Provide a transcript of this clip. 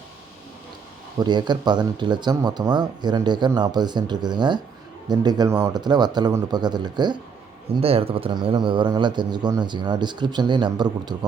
ஒரு ஏக்கர் 18 லட்சம், மொத்தமாக 2 ஏக்கர் 40 சென்ட் இருக்குதுங்க. திண்டுக்கல் மாவட்டத்தில் வத்தலகுண்டு பக்கத்தில் இருக்குது. இந்த இடத்த பற்றின மேலும் விவரங்கள்லாம் தெரிஞ்சுக்கணும்னு வச்சிங்கன்னா டிஸ்கிரிப்ஷன்லேயே நம்பர் கொடுத்துருக்கோம்.